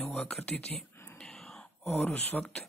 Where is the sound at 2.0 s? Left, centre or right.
Left.